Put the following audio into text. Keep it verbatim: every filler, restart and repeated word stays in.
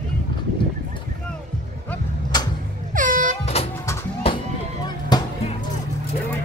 Here we